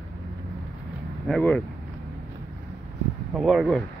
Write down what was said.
Né, gordo? Vambora, gordo.